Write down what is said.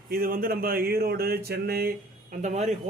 இது வந்து நம்ம ஈரோடு, சென்னை அந்த மாதிரி.